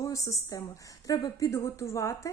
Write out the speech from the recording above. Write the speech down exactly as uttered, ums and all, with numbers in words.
Системою. Треба підготувати.